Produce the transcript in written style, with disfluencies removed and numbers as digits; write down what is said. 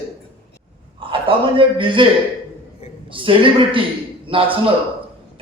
आता म्हणजे DJ, celebrity नाचणं.